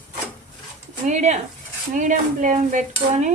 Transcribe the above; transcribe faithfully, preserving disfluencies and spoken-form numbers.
Medium medium flame పెట్టుకొని.